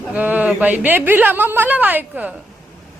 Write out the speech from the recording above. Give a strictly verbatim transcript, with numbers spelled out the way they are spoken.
बाई, बेबीला, मम्माला बायक.